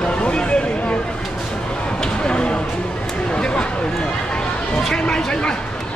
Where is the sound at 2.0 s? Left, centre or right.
Centre.